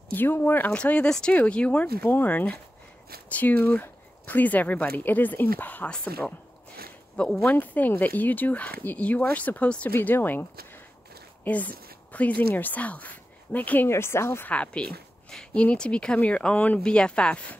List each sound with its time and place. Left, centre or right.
0.1 s speech: left
5.9 s speech: centre
9.9 s speech: left
11.4 s speech: left
13.8 s speech: left
14.5 s speech: centre